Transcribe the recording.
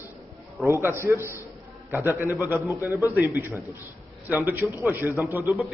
პროვოკაციებს, გადაყენება გადმოყენებას და იმპიჩმენტებს. წინააღმდეგ შემთხვევაში ეს დამთავრდება.